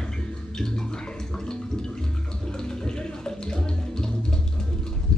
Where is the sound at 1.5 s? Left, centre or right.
Centre.